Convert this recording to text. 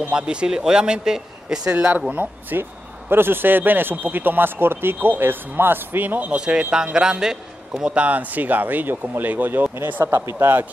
Más visible. Obviamente este es largo, ¿no? Sí. Pero si ustedes ven, es un poquito más cortico, es más fino, no se ve tan grande como tan cigarrillo, como le digo yo. Miren esta tapita de aquí.